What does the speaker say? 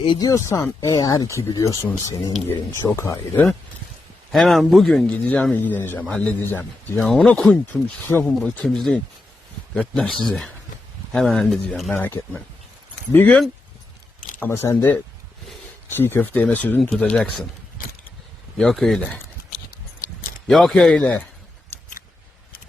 Ediyorsan eğer ki biliyorsun senin yerin çok ayrı. Hemen bugün gideceğim, ilgileneceğim, halledeceğim. Diyeceğim ona koyun, tüm şu yapın burayı temizleyin. Götler size. Hemen halledeceğim, merak etme. Bir gün ama sen de çiğ köfte yeme sözünü tutacaksın. Yok öyle. Yok öyle.